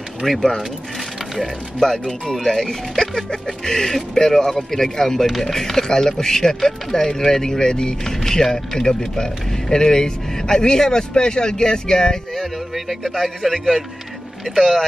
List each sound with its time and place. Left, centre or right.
0.2 s speech: centre
1.8 s speech: centre
12.4 s a sound: centre